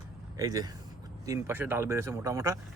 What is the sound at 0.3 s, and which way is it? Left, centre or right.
Speech, centre.